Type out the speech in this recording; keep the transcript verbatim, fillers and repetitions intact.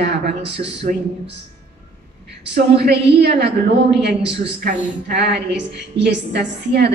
Sus sueños. Sonreía la gloria en sus cantares y extasiada.